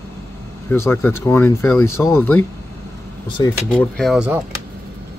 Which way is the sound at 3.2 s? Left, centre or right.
Centre.